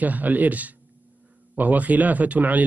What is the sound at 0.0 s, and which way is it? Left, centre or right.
Speech, right.